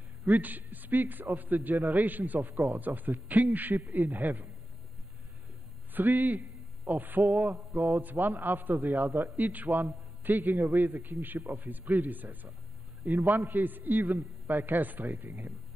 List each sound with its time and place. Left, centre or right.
0.3 s a man's voice: right
5.9 s a man's voice: right